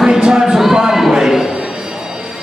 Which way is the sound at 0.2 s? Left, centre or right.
Right.